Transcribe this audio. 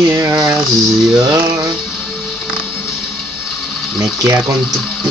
Me queda con tu.